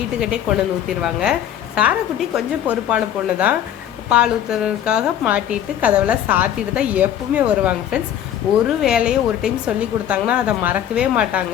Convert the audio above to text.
வீட்டுக்கிட்டே கொண்டு வந்து ஊற்றிடுவாங்க. சாரக்குட்டி கொஞ்சம் பொறுப்பான பொண்ணு தான். பால் ஊற்றுறதுக்காக மாட்டிட்டு கதவெல்லாம் சாத்திட்டு தான் எப்பவுமே வருவாங்க ஃப்ரெண்ட்ஸ். ஒரு வேலையை ஒரு டைம் சொல்லி கொடுத்தாங்கன்னா அதை மறக்கவே மாட்டாங்க.